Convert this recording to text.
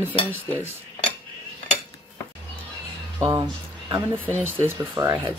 Finish this. Well, I'm gonna finish this before I head